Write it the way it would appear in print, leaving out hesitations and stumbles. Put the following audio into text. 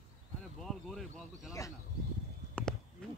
আরে বল ঘোরে, বল তো খেলা যায় না।